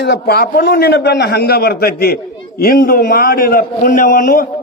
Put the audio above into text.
ಪಾಪನೂ ನಿನ್ನ ಬೆನ್ನ ಹಂಗ ಬರ್ತೈತಿ. ಇಂದು ಮಾಡಿದ ಪುಣ್ಯವನ್ನು.